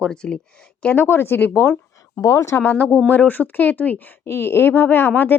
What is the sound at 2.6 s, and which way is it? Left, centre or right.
Speech, left.